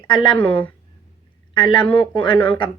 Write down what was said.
Alam mo kung ano ang